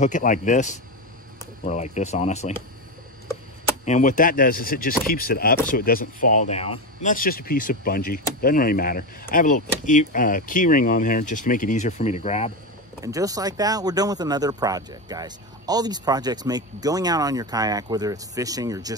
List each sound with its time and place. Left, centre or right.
0.0 s speech: left
3.8 s speech: left
13.0 s speech: centre